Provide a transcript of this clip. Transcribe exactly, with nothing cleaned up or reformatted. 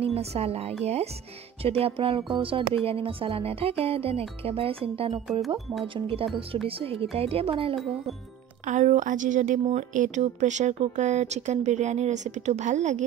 মছলা। য়েছ, যদি আপোনালোকৰ ওচৰত বিৰিয়ানী মছলা নাথাকে, then একেবাৰে চিন্তা নকৰিব, মই যোনকেইটা বস্তু দিছোঁ সেইকেইটাই দিয়ে বনাই ল'ব। আৰু আজি যদি মোৰ এইটো pressure cooker chicken biryani ৰেচিপিটো ভাল লাগিল।